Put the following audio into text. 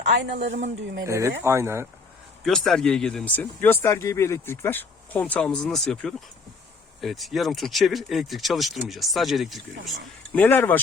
Aynalarımın düğmeleri. Evet, ayna. Göstergeye gelir misin? Göstergeye bir elektrik ver. Kontağımızı nasıl yapıyorduk? Evet, yarım tur çevir, elektrik çalıştırmayacağız. Sadece elektrik veriyoruz. Neler var?